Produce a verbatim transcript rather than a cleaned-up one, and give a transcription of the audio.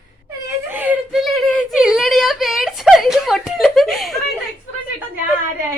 ഇല്ലടി, ഞാൻ പേടിച്ച ഇത് പൊട്ടില്ല. എക്സ്പ്രഷൻ ഇട്ടാ ഞാൻ ആരാ?